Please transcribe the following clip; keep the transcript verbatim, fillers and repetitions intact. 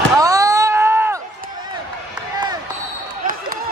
Oh!